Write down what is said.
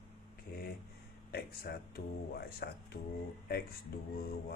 Okey, X1, Y1, X2,